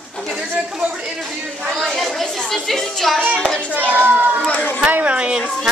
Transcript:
Okay, they're gonna come over to interview. This is Josh. Hi, Ryan.